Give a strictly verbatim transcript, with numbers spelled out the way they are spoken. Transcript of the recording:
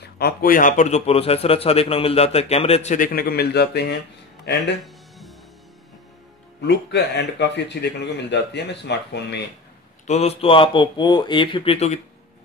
आपको यहाँ पर जो प्रोसेसर अच्छा देखने को मिल जाता है, कैमरे अच्छे देखने को मिल जाते हैं and look and काफ़ी अच्छी देखने को मिल जाती है हमें स्मार्टफोन में। तो दोस्तों आप ओप्पो A fifty to की।